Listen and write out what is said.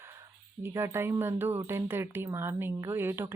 ಈಗ ಟೈಮ್ ಬಂದು 10:30 ಮಾರ್ನಿಂಗು, 8 ಓ.